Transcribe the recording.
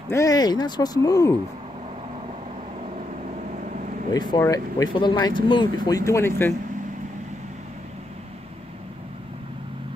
Hey, you're not supposed to move. Wait for it. Wait for the line to move before you do anything.